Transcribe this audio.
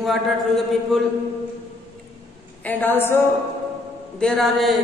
Water to the people, and also there are a